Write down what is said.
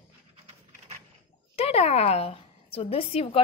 Ta-da! So this you've got.